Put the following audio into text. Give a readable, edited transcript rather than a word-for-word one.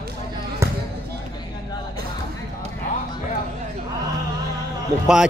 Một pha.